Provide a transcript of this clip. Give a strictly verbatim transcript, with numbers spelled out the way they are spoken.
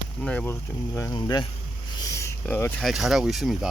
옛날에 버섯 좀 했는데 어, 잘 자라고 있습니다.